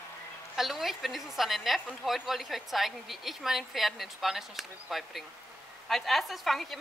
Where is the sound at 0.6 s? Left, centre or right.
Centre.